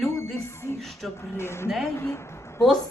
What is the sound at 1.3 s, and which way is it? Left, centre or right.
Speech, left.